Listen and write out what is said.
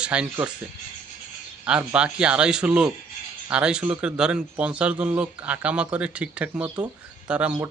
Sign করছে। আর বাকি 250 লোক, 250 লোকের ধরেন 50 জন লোক আকামা করে ঠিকঠাক মতো, তারা।